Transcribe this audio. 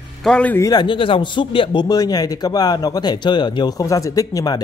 Các bác lưu ý là những cái dòng súp điện 40 này thì các bác nó có thể chơi ở nhiều không gian diện tích, nhưng mà để